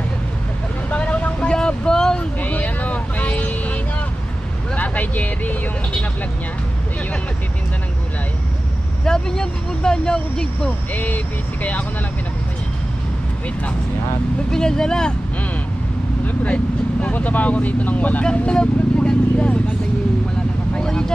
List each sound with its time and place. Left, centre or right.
0.8 s vehicle: left
2.4 s vehicle: left
4.7 s vehicle: left
9.0 s speech: centre
14.5 s speech: centre
16.4 s speech: left
18.2 s speech: centre
20.8 s vehicle: centre